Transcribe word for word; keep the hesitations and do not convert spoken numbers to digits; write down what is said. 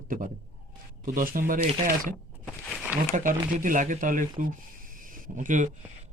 পারে। তো দশ নম্বরে এটাই আছে। নোটটা কারোর যদি লাগে, তাহলে একটু ওকে।